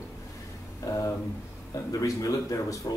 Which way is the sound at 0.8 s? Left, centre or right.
Left.